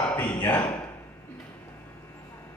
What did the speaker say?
Artinya.